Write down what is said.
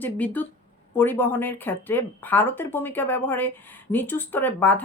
যে বিদ্যুৎ পরিবহনের ক্ষেত্রে ভারতের ভূমিকা ব্যবহারে নিচু স্তরে বাধা।